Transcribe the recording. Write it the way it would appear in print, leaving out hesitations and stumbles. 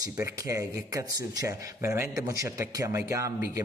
Perché? Che cazzo c'è? Veramente mo ci attacchiamo ai cambi che